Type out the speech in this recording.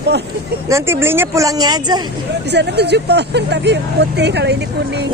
Nanti belinya pulangnya aja. Di sana 7 pound tapi putih, kalau ini kuning.